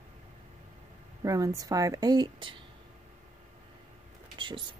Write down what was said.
Romans 5:8, which is